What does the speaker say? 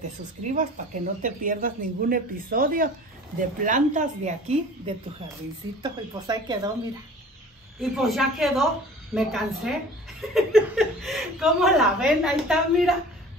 Te suscribas para que no te pierdas ningún episodio de plantas de aquí, de tu jardincito. Y pues ahí quedó, mira. Y pues ya quedó, me cansé. ¿Cómo la ven? Ahí está, mira.